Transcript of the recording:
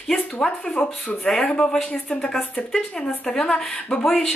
Jest łatwy w obsłudze. Ja chyba właśnie jestem taka sceptycznie nastawiona, bo boję się,